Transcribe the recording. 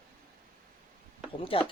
ผมจะ